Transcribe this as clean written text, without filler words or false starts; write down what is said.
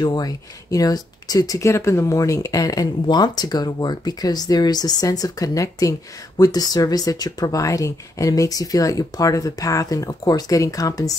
Joy, you know, to get up in the morning and want to go to work, because there is a sense of connecting with the service that you're providing, and it makes you feel like you're part of the path, and of course getting compensated.